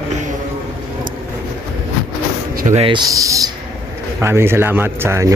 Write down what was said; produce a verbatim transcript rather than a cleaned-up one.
So guys, maraming salamat sa inyo.